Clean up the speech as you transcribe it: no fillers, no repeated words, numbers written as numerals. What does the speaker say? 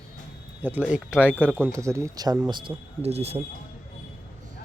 यातलं एक ट्राय कर कोणतं तरी छान मस्त जे दिसन.